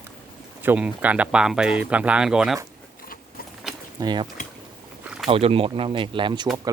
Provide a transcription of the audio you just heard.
ชมการดับปาล์มไปพลางๆกันก่อนนะครับ นี่ครับ เอาจนหมดนะครับนี่แหลมชวบกัน